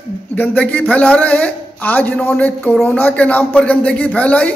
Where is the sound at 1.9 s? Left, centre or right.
Left.